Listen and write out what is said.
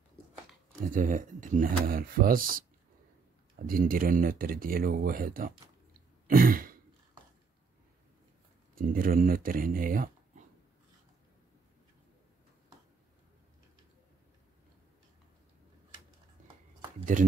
هذا درناها ال phase، غادي نديرو ال neutre ديالو هو هذا. نديرو ال neutre هنايا. درنا.